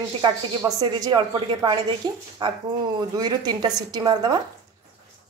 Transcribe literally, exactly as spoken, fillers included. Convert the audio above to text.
ଏମିତି କାଟିକି ବସେଇ ଦେଇଛି, ଅଳ୍ପ ଟିକେ ପାଣି ଦେଇକି ଆକୁ ଦୁଇରୁ ତିନିଟା ସିଟି ମାରିଦେବା।